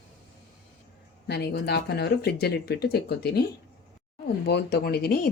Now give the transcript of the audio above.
ನಾನೀಗ ಒಂದು half an ಅವರು ಫ್ರಿಜ್ಜಲ್ಲಿ ಇಟ್ಬಿಟ್ಟು ತೆಕ್ಕೋತೀನಿ. ಒಂದು ಬೌಲ್ ತೊಗೊಂಡಿದ್ದೀನಿ.